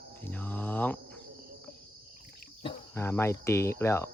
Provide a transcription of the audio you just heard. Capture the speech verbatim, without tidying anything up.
พี่น้อง มาไม่ตีอีกแล้ว